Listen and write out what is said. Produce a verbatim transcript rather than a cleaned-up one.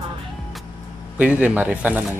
Pwede din ma-refund na ng.